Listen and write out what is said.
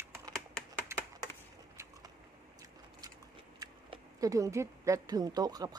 จะถึงโต๊ะกับ